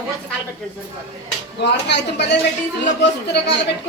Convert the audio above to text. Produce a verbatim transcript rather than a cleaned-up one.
గోడ కాగితం పల్లె పెట్టేసి పోసుకురా కాలబెట్టుకో.